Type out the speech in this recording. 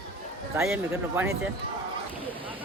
જાય અમે કેટલું પાણી છે.